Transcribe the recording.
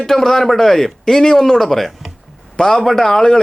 ഏറ്റവും പ്രധാനപ്പെട്ട കാര്യം. ഇനി ഒന്നുകൂടെ പറയാം. പാവപ്പെട്ട ആളുകൾ.